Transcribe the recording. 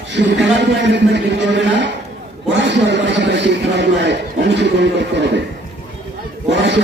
শুধু খেলাধুলায় থাকলে চলবে না, পড়াশোনার পাশাপাশি খেলাধুলায় অংশগ্রহণ করতে হবে। পড়াশোনা।